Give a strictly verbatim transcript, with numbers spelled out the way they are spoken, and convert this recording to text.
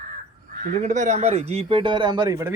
എന്നിട്ട് ഇങ്ങോട്ട് വരാൻ പറയും, ജീപ്പായിട്ട് വരാൻ പറയും ഇവിടെ.